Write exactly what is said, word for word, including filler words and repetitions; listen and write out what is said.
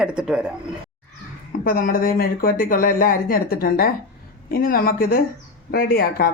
എടുത്തിട്ട് വരാം. അപ്പോൾ നമ്മുടെ മെഴുക്കുവരട്ടിക്കുള്ള എല്ലാം അരിഞ്ഞെടുത്തിട്ടുണ്ട്. ഇനി നമുക്കിത് റെഡിയാക്കാം.